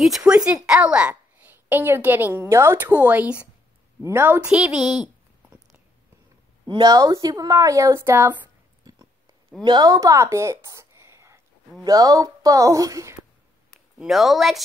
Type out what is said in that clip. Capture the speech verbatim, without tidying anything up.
You twisted Ella, and you're getting no toys, no T V, no Super Mario stuff, no Bop Its, no phone, no electricity.